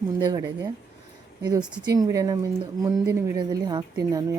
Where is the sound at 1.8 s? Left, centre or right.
Centre.